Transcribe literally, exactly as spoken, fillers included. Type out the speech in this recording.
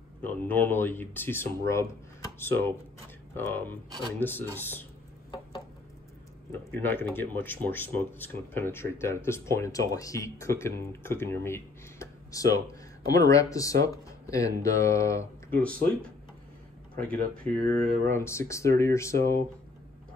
You know, normally you'd see some rub. So, um, I mean, this is, you know, you're not gonna get much more smoke that's gonna penetrate that. At this point, it's all heat cooking, cooking your meat. So I'm gonna wrap this up and, uh, go to sleep. Probably get up here around six thirty or so.